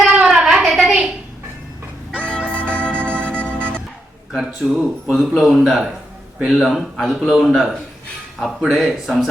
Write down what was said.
కనబరాలా తెత్తది. ఖర్చు పొదుపులో ఉండాలి, పెళ్ళం అదుపులో ఉండాలి. అప్పుడే సంసారం.